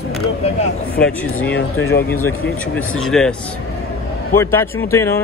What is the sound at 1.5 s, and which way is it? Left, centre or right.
Speech, left.